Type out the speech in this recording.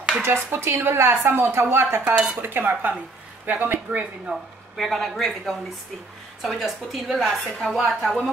We just put in the last amount of water, cause put the camera for me. We are gonna make gravy now. We are gonna gravy down this thing. So we just put in the last set of water. When